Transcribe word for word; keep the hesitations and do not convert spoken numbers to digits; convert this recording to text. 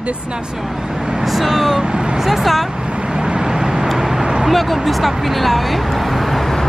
Destinasyon. So, se sa. Mwen kon bus kap vini la, wi.